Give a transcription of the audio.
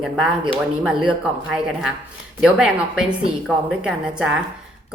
กันบ้าง เดี๋ยววันนี้มาเลือกกองไพ่กันนะคะ เดี๋ยวแบ่งออกเป็น 4 กองด้วยกันนะจ๊ะ